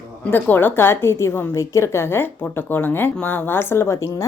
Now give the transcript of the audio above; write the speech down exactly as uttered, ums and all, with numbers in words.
இந்த கோலம் கார்த்திகை தீபம் வைக்கிறதுக்காக போட்ட கோலங்க. மா வாசலில் பார்த்தீங்கன்னா.